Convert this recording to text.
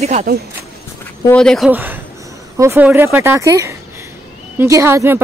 दिखाता हूँ, वो देखो वो फोड़ रहे पटाखे, उनके हाथ में।